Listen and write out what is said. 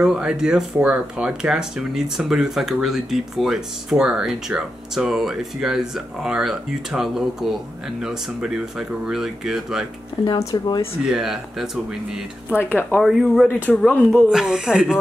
Idea for our podcast, and we need somebody with like a really deep voice for our intro. So if you guys are Utah local and know somebody with like a really good like announcer voice, yeah, that's what we need. Like a "Are you ready to rumble?" type.